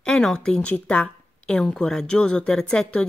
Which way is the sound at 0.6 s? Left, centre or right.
Left.